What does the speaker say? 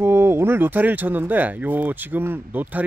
오늘 노타리를 쳤는데 요 지금 노타리.